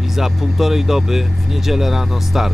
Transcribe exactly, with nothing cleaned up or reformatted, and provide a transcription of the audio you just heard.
I za półtorej doby w niedzielę rano start.